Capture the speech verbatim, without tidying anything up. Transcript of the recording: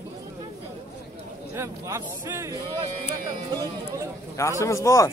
Yaxshimiz bor.